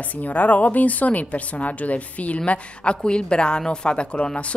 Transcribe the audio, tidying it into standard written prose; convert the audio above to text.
Signora Robinson, il personaggio del film a cui il brano fa da colonna